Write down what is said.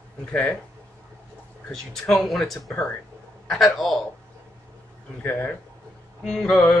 Okay? Because you don't want it to burn at all. Okay? Okay.